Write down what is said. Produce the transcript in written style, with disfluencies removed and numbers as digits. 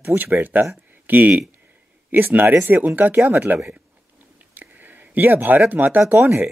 पूछ बैठता कि इस नारे से उनका क्या मतलब है, यह भारत माता कौन है?